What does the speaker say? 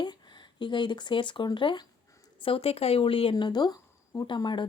ಈಗ ಇದಕ್ಕೆ ಸೇರಿಸ್ಕೊಂಡ್ರೆ ಸೌತೆಕಾಯಿ ಹುಳಿ ಅನ್ನೋದು ಊಟ ಮಾಡೋದು.